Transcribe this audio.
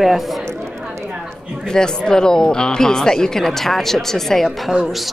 With this little piece that you can attach it to, say, a post.